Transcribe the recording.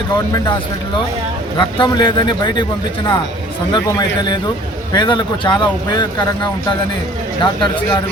Government హాస్పిటల్లో రక్తం లేదని బయటికి పంపించిన సందర్భం అయితే లేదు. పేదలకు చాలా ఉపయోగకరంగా ఉంటుందని డాక్టర్స్ గారు.